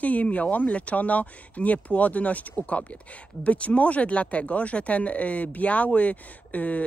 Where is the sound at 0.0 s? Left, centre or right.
Left.